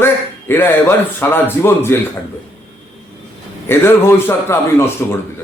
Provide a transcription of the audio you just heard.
এরা এবার সারা জীবন জেল খাটবে। এদের ভবিষ্যৎটা আপনি নষ্ট করে দিলেন।